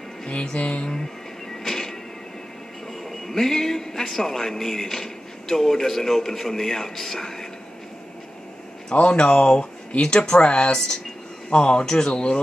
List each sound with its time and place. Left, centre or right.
0.3 s music: left
1.6 s music: centre
3.1 s a man's voice: centre
8.9 s music: left
9.2 s speech: left